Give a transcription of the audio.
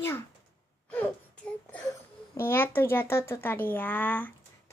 Ya. Nih ya tuh jatuh tuh tadi ya.